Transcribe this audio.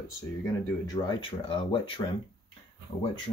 So you're going to do a dry trim, wet trim. A wet trim.